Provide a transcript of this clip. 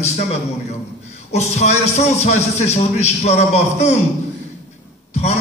İstəmədim onun yanına. O sayırsan saysız hesablı işıqlara baxdım.